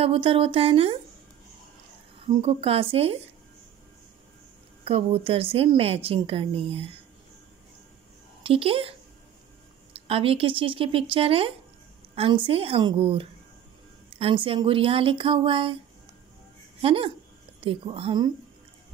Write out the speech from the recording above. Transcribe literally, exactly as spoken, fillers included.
कबूतर होता है ना, हमको का से कबूतर से मैचिंग करनी है, ठीक है। अब ये किस चीज़ की पिक्चर है? अंग से अंगूर, अंग से अंगूर यहाँ लिखा हुआ है, है ना। तो देखो हम।